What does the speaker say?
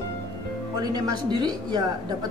Polinema sendiri ya dapat